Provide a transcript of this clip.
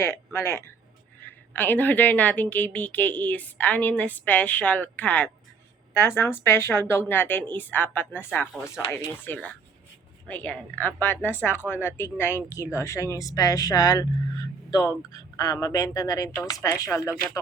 Mali. Ang in-order natin kay BK is 6 na special cat. Tapos, ang special dog natin is 4 na sako. So, ayun sila. Ayan, 4 na sako na tig 9 kilo. Siya yung special dog. Mabenta na rin tong special dog na to.